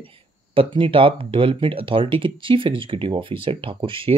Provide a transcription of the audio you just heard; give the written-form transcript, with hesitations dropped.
Patnitop development authority के chief executive officer Thakur Sher.